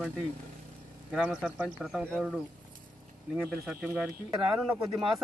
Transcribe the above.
గ్రామ సర్పంచ్ ప్రథమ పౌరుడు లింగంపల్లి సత్యం గారికి రానున్న కొద్ది మాసాలు.